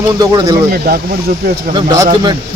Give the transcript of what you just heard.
ఉందో కూడా తెలియదు. డాక్యుమెంట్ చూపించచ్చు కదా. మేము డాక్యుమెంట్.